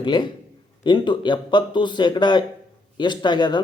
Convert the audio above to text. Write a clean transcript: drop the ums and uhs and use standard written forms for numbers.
ಇರಲಿ, ಇಂಟು 70% ಎಷ್ಟಾಗ್ಯದ?